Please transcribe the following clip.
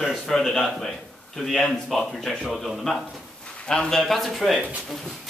Further that way, to the end spot which I showed you on the map. And the passageway.